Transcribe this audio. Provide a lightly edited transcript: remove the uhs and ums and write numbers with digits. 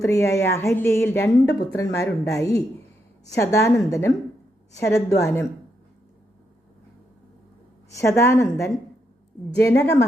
പുത്രിയായ അഹല്യയിൽ രണ്ട് പുത്രന്മാരുണ്ടായി, ശതാനന്ദനും ശരദ്വാനും. ശതാനന്ദൻ ജനക.